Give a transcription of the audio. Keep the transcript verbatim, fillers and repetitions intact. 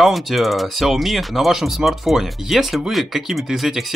Аккаунте Xiaomi на вашем смартфоне. Если вы какими-то из этих